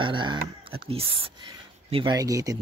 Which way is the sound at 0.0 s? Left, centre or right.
Right.